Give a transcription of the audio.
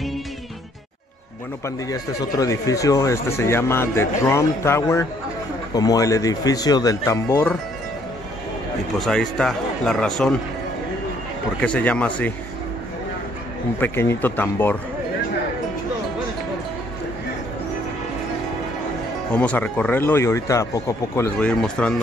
Bueno, pandilla, este es otro edificio. Este se llama The Drum Tower, como el edificio del tambor. Y pues ahí está la razón por qué se llama así. Un pequeñito tambor. Vamos a recorrerlo y ahorita poco a poco les voy a ir mostrando.